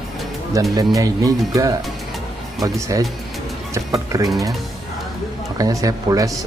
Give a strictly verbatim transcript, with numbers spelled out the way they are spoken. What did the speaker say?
Dan lemnya ini juga bagi saya cepat keringnya, makanya saya poles.